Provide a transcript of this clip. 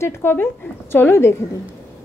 Date কবে, চলো দেখে নিই।